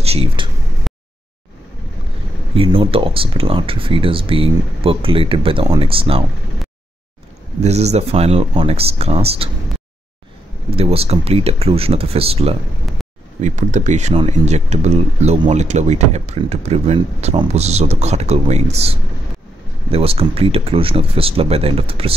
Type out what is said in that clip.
Achieved. You note the occipital artery feeders being percolated by the Onyx now. This is the final Onyx cast. There was complete occlusion of the fistula. We put the patient on injectable low molecular weight heparin to prevent thrombosis of the cortical veins. There was complete occlusion of the fistula by the end of the procedure.